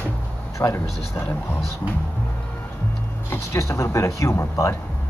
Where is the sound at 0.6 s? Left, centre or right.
Left.